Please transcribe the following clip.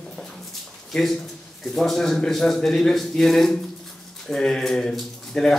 Que es que todas esas empresas del IBEX tienen delegaciones.